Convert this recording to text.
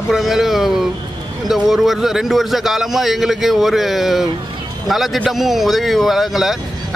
அப்புறமேலு இந்த ஒரு வருஷம் 2 வருஷ காலமாக எங்களுக்கு ஒரு நலத்திட்டமும் உதவி வழங்கலை.